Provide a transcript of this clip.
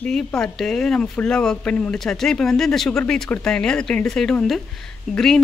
Sleeve part நம்ம ஃபுல்லாக work பண்ணி முடிச்சாச்சு. இப்போ வந்து இந்த சுகர் பீட்ஸ் கொடுத்தாங்க இல்லையா, அதுக்கு ரெண்டு சைடும் வந்து க்ரீன்.